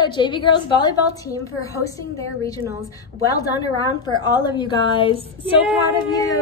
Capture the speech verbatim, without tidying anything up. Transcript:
J V Girls Volleyball team for hosting their regionals. Well done around for all of you guys. So proud of you.